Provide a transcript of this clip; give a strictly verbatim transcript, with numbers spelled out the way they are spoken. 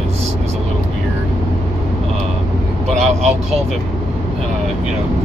Is, is a little weird. Um, but I'll, I'll call them, uh, you know,